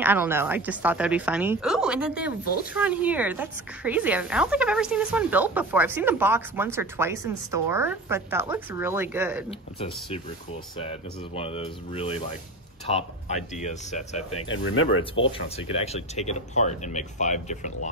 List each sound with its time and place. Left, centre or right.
0.0 s a woman's voice: centre
2.4 s speech: left
2.7 s a woman's voice: centre
9.5 s speech: centre
14.3 s speech: left
15.3 s speech: centre